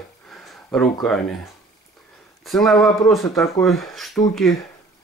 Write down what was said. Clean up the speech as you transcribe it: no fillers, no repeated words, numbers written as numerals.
Руками. Цена вопроса такой штуки.